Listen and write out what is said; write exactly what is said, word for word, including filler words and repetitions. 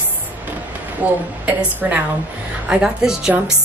Well, it is for now. I got this jump.